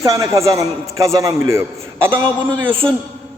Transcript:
Tane kazanan bile yok. Adama bunu diyorsun.